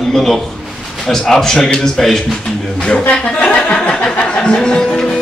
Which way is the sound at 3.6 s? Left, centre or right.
Left.